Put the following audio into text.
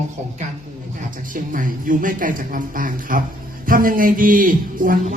ของการมูครับ จากเชียงใหม่ อยู่ไม่ไกลจากลำปางครับ ทำยังไงดีวัน